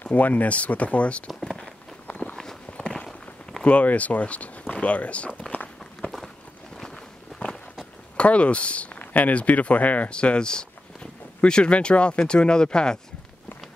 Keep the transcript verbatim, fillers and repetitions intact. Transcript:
Oneness with the forest. Glorious forest. Glorious. Carlos and his beautiful hair says, we should venture off into another path.